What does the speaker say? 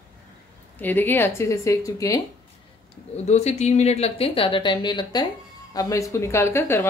ये देखिए अच्छे से सेक चुके हैं। 2 से 3 मिनट लगते हैं, ज़्यादा टाइम नहीं लगता है। अब मैं इसको निकाल कर।